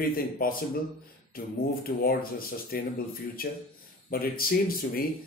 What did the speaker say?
Everything possible to move towards a sustainable future. But it seems to me